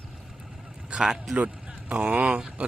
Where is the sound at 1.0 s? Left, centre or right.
Centre.